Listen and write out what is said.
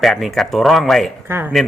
8 นี่กัดตัวร่องไว้ ค่ะ เน้น